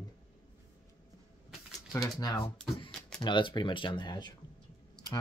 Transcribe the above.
So I guess now that's pretty much down the hatch.